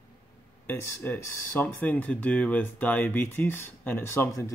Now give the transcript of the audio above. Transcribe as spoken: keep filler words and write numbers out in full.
It's, it's something to do with diabetes, and it's something to